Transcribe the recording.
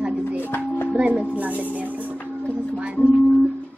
ግዜ ብናይ መን ትላመድ ነርካ? ከተስምዓኒ።